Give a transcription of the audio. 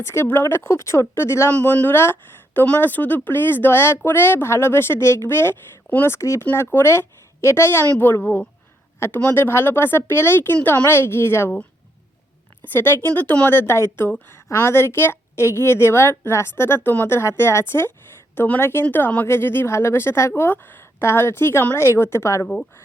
আজকে ব্লগটা খুব ছোট্ট দিলাম বন্ধুরা, তোমরা শুধু প্লিজ দয়া করে ভালোবেসে দেখবে, কোনো স্ক্রিপ্ট না করে, এটাই আমি বলবো। আর তোমাদের ভালোবাসা পেলেই কিন্তু আমরা এগিয়ে যাব, সেটা কিন্তু তোমাদের দায়িত্ব। আমাদেরকে এগিয়ে দেওয়ার রাস্তাটা তোমাদের হাতে আছে। তোমরা কিন্তু আমাকে যদি ভালোবেসে থাকো তাহলে ঠিক আমরা এগোতে পারবো।